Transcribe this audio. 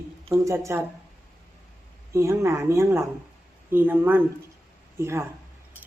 เบิ่งชัดๆ มีข้างหน้ามีข้างหลัง มีน้ำมัน นี่ค่ะ